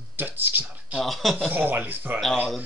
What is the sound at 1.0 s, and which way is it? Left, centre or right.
Speech, centre.